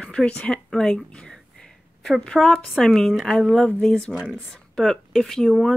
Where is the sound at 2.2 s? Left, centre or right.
Centre.